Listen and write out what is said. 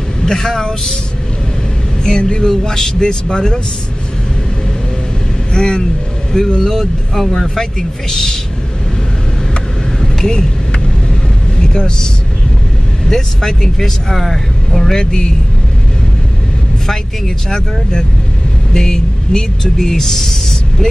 The house, and we will wash these bottles and we will load our fighting fish. Okay, because these fighting fish are already fighting each other that they need to be placed.